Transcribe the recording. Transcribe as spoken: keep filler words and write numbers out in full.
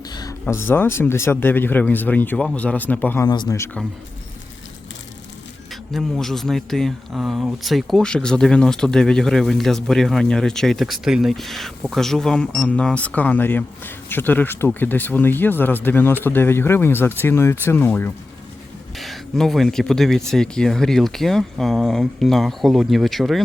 За сімдесят дев'ять гривень. Зверніть увагу, зараз непогана знижка. Не можу знайти а, цей кошик за дев'яносто дев'ять гривень для зберігання речей текстильний. Покажу вам на сканері. Чотири штуки десь вони є, зараз дев'яносто дев'ять гривень за акційною ціною. Новинки, подивіться, які грілки а, на холодні вечори.